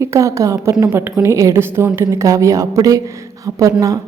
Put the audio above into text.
ఇక అపర్ణ పట్టుకుని ఏడుస్తూ ఉంటుంది కావ్య. అప్పుడే అపర్ణ.